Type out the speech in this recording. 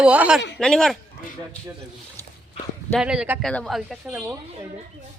হর নানি হর। দেখেন এই যে কাকা যাবো, আগে কাকা যাবো। এই যে।